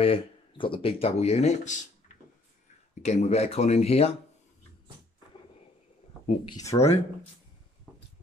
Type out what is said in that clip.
Got the big double units. Again with aircon in here. Walk you through.